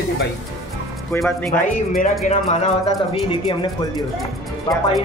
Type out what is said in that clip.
भाई। कोई बात नहीं भाई, मेरा कहना माना होता तभी देखिए हमने खोल दी होती। पापा।